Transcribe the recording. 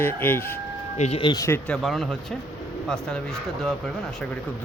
এই যে এই শেডটা বানানো হচ্ছে, পাঁচতলা বিশিষ্ট, দোয়া করবেন, আশা করি খুব।